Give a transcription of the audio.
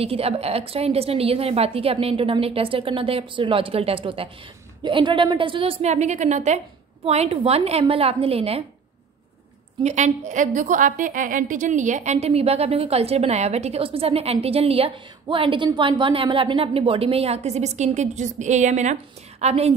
देखी। अब extra intestinal lesions मैंने बात की कि आपने इंट्राडर्मल एक टेस्ट करना होता है, सीरोलॉजिकल टेस्ट होता है। जो इंट्राडर्मल टेस्ट होता है उसमें आपने क्या करना होता है, 0.1 ml आपने लेना है। जो देखो आपने एंटीजन लिया है, एंटीमीबा का आपने कोई कल्चर बनाया हुआ है, ठीक है, उसमें से आपने एंटीजन लिया, वो एंटीजन 0.1 ml आपने ना अपनी बॉडी में या किसी भी स्किन के जिस एरिया में ना आपने।